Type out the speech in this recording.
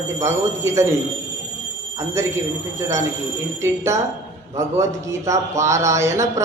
భగవద్గీతని అందరికీ వినిపించడానికి ఇంటింటా భగవద్గీత పారాయణ.